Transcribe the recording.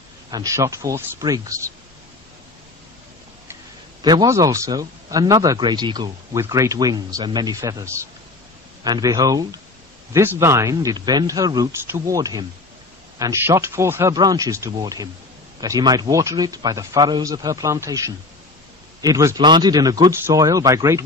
and shot forth sprigs. There was also another great eagle with great wings and many feathers. And behold, this vine did bend her roots toward him, and shot forth her branches toward him, that he might water it by the furrows of her plantation. It was planted in a good soil by great